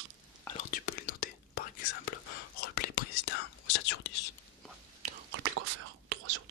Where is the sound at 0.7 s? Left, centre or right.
Left.